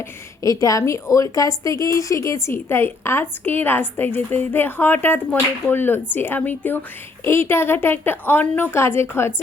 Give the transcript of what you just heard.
এটা আমি ওর কাছ থেকেই শিখেছি। তাই আজকে রাস্তায় যেতে যেতে হঠাৎ মনে পড়লো যে আমি তো এই টাকাটা একটা অন্য কাজে খরচা।